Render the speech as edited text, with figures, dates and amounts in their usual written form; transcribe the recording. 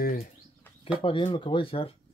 Quepa bien lo que voy a echar.